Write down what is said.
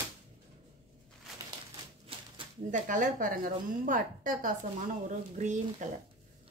இந்த கலர் பாருங்கள், ரொம்ப அட்டகாசமான ஒரு க்ரீன் கலர்.